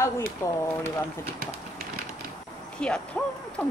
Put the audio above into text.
아구 이뻐 우리 왕섭 이뻐. 튀어 통통.